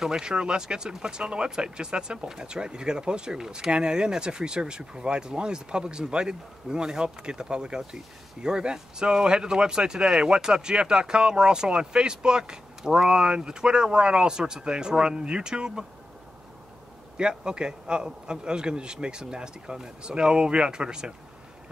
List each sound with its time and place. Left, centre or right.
0.0 s speech: centre
17.2 s speech: right